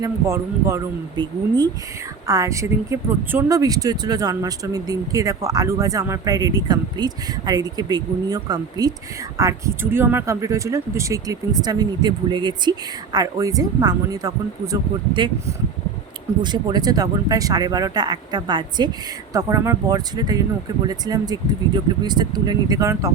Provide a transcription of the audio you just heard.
গরম গরম বেগুনি। আর সেদিনকে প্রচণ্ড বৃষ্টি হচ্ছিলো জন্মাষ্টমীর দিনকে। দেখো আলু ভাজা আমার প্রায় রেডি কমপ্লিট, আর এদিকে বেগুনিও কমপ্লিট, আর খিচুড়িও আমার কমপ্লিট হয়েছিলো, কিন্তু সেই ক্লিপিংসটা আমি নিতে ভুলে গেছি। আর ওই যে মামনি তখন পুজো করতে বসে পড়েছে, তখন প্রায় 12:30 1টা বাজে। তখন আমার বর ছিল, তাই জন্য ওকে বলেছিলাম যে একটু ভিডিও ক্লিপিংসটা তুলে নিতে, কারণ।